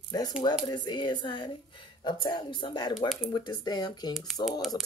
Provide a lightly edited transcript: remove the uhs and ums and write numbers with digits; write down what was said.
That's whoever this is, honey. I'm telling you, somebody working with this damn King of Swords. I'm